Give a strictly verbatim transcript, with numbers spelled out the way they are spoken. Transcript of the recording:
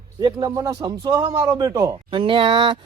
એક નંબરનો સમસો હે મારો બેટો. અને આ.